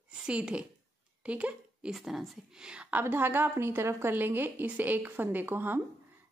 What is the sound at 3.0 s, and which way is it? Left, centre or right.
A woman's voice, right.